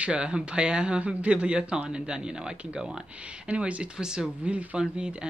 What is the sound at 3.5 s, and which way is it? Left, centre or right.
Speech, right.